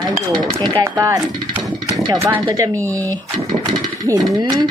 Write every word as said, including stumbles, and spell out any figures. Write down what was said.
อยู่ใกล้ๆบ้าน แถวบ้านก็จะมี หิน